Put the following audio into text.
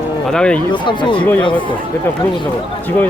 아, 나 그냥 나 직원이라고 할 거야. 일단 물어보더라고. 직원이.